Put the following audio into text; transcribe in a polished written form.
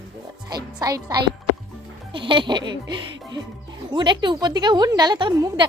Side side side, উঠ একটু উপর দিকে উঠ, নাহলে তোর মুখ।